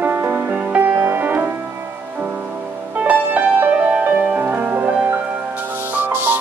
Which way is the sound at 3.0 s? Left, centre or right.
Right.